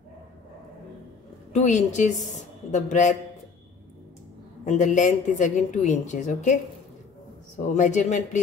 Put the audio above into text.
2 inches the breadth and the length is again 2 inches. Okay, so measurement please.